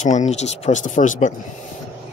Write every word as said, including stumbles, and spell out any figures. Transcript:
One, you just press the first button.